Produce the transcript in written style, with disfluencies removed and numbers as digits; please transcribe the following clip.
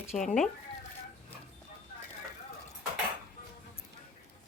చేయండి.